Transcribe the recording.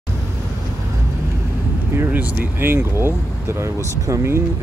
Here is the angle that I was coming.